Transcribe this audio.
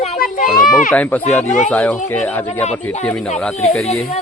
પણ બહુ ટાઈમ પછી આ દિવસ આવ્યો કે આ જગ્યા પર ફેરથી અમે નવરાત્રિ કરીએ.